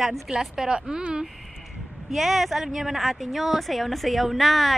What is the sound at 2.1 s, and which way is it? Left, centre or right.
Speech, centre.